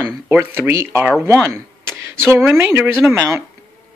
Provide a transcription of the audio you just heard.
or 3R1. So a remainder is an amount.